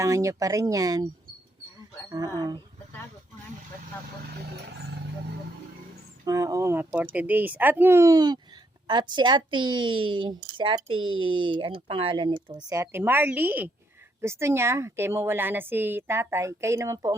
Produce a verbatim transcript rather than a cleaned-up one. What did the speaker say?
Kailangan nyo pa rin yan. Oo. Itatago ko nga ni pat na forty days. forty days. Oo, mga forty days. At mm, at si Ate, si Ate, ano pangalan nito? Si Ate Marley. Gusto niya, kay mawala na si tatay, kayo naman po.